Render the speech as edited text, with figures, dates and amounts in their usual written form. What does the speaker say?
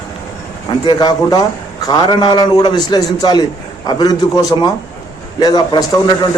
అంతేకాకుండా కారణాలను కూడా విశ్లేషించాలి. అభివృద్ధి కోసమా లేదా ప్రస్తుతం ఉన్నటువంటి